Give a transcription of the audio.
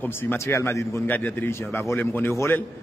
Kòmsi match Real Madrid m konn gade nan televizyon, e pa vòlè m konnen yo vòlè l.